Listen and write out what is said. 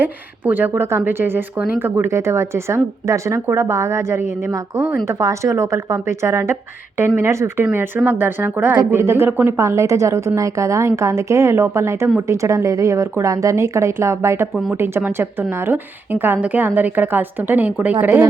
పూజ కూడా కంప్లీట్ చేసేసుకొని ఇంకా గుడికి అయితే వచ్చేసాం. దర్శనం కూడా బాగా జరిగింది మాకు. ఇంత ఫాస్ట్గా లోపలికి పంపించారంటే 10 minutes 15 మినిట్స్లో మాకు దర్శనం కూడా. గుడి దగ్గర కొన్ని పనులు అయితే జరుగుతున్నాయి కదా, ఇంకా అందుకే లోపలనైతే ముట్టించడం లేదు ఎవరు కూడా. అందరినీ ఇక్కడ ఇట్లా బయట ముట్టించమని చెప్తున్నారు. ఇంకా అందుకే అందరు ఇక్కడ కలుస్తుంటే నేను కూడా ఇక్కడే.